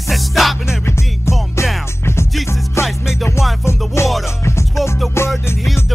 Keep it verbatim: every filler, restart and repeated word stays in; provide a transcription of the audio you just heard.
Said stop and everything calmed down. Jesus Christ made the wine from the water. Spoke the word and healed the